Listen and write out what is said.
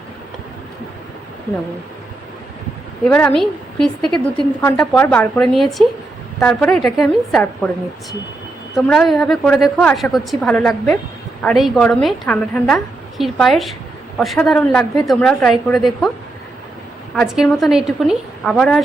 নেব। এবার আমি ফ্রিজ থেকে 2-3 ঘন্টা পর বার করে নিয়েছি, তারপরে এটাকে আমি সার্ভ করে নিচ্ছি। তোমরাও এভাবে করে দেখো, আশা করছি ভালো লাগবে। আর এই গরমে ঠান্ডা ঠান্ডা ক্ষীর পায়েস অসাধারণ লাগবে, তোমরাও ট্রাই করে দেখো। আজকের মতন এইটুকুনি, আবার।